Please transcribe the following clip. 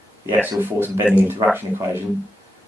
the axial force and bending interaction equation.